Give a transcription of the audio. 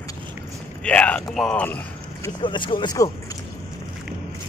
Yeah, come on. Let's go, let's go, let's go.